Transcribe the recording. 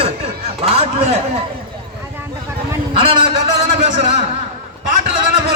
பாட்டுல. ஆனா நான் கரெக்டா தானே பேசுறேன்? பாட்டுல தானே.